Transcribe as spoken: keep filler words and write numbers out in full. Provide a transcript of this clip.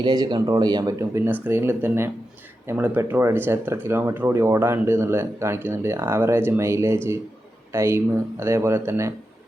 Mileage control ചെയ്യാൻ പറ്റും. പിന്നെ സ്ക്രീനിൽ തന്നെ നമ്മൾ പെട്രോൾ അടിച്ചാൽ എത്ര കിലോമീറ്റർ കൂടി ഓടാനുണ്ട് എന്നുള്ളത് കാണിക്കുന്നുണ്ട്. Average mileage, time, അതേപോലെ തന്നെ.